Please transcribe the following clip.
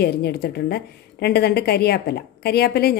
അരിഞ്ഞെടുത്തിട്ടുണ്ട്. 2 തണ്ട് കരിയാപ്പില.